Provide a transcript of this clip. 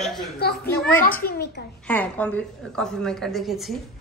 Coffee maker. হ্যাঁ, coffee maker দেখেছি।